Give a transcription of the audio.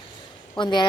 ಒಂದು.